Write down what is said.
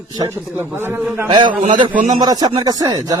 60-70 লাখ বলছে। হ্যাঁ, ওনাদের ফোন নাম্বার আছে আপনার কাছে? যারা